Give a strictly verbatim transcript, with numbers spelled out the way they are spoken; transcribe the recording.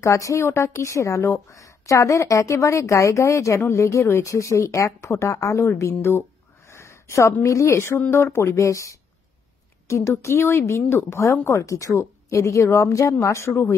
কাছেই ওটা কিসের আলো? চাঁদের একেবারে গায়ে গায়ে যেন লেগে রয়েছে সেই এক ফোঁটা আলোর বিন্দু। সব মিলিয়ে সুন্দর পরিবেশ, কিন্তু কি ওই বিন্দু? ভয়ঙ্কর কিছু। এদিকে রমজান মাস শুরু হয়ে।